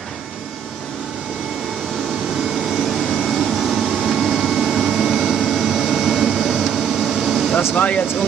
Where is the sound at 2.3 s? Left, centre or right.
Centre.